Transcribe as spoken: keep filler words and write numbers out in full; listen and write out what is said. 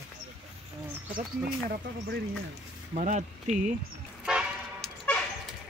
ಮರ ಹತ್ತಿ.